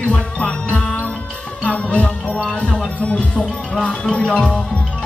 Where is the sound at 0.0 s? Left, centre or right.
Left.